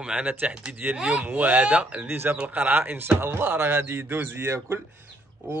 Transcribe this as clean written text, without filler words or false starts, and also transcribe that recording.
معنا التحدي ديال اليوم هو هذا، اللي جاب القرعة ان شاء الله راه غادي يدوز ياكل.